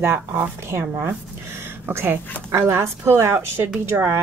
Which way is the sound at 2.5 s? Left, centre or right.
Right.